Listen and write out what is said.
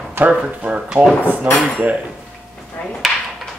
Perfect for a cold, snowy day. Right?